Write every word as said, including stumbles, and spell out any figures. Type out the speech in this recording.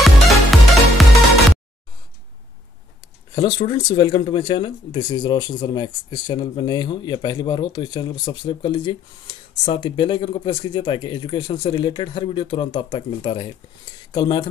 Hello students, welcome to my channel. This is Roshan Sir Maths. इस channel पर नए हो या पहली बार हो तो इस चैनल को सब्सक्राइब कर लीजिए, साथ ही बेल आइकन को प्रेस कीजिए ताकि एजुकेशन से रिलेटेड हर वीडियो तुरंत आप तक मिलता रहे। कल मैथ।